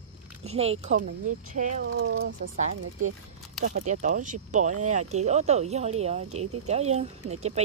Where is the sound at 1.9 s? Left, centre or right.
Right.